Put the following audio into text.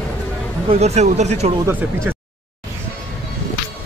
उनको इधर से उधर से छोड़ो, उधर से पीछे।